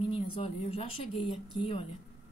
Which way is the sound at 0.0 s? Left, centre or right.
Centre.